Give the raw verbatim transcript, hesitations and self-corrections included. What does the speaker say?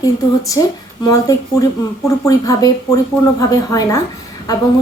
কিন্তু হচ্ছে মলত্যাগ পুরোপুরিভাবে পরিপূর্ণভাবে হয় না এবং।